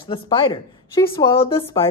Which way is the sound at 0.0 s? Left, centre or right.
Centre.